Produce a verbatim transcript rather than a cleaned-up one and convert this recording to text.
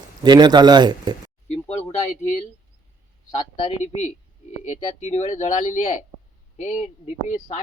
देण्यात आलं आहे. पिंपळखुटा येथील साततारी डीपी येत्या तीन वेळे जळालेली आहे. हे डीपी साठ.